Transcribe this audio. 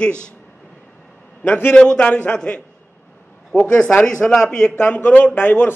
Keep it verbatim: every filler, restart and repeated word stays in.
નથી રહેવું તારી સાથે. કોકે સારી સલાહ આપી, એક કામ કરો, ડાયવોર્સ.